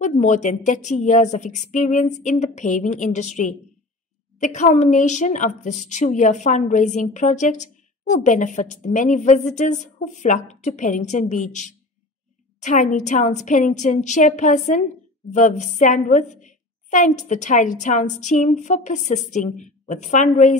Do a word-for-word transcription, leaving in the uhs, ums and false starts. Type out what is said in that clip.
with more than thirty years of experience in the paving industry. The culmination of this two-year fundraising project will benefit the many visitors who flock to Pennington Beach. Tidy Towns Pennington chairperson Viv Sandwith thanked the Tidy Towns team for persisting with fundraising.